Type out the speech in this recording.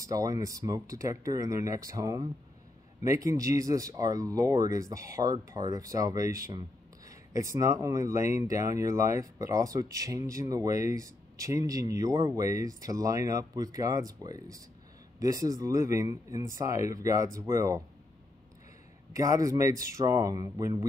Installing a smoke detector in their next home? Making Jesus our Lord is the hard part of salvation. It's not only laying down your life, but also changing your ways to line up with God's ways. This is living inside of God's will. God is made strong when